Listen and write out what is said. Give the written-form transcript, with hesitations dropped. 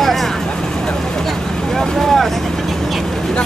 13.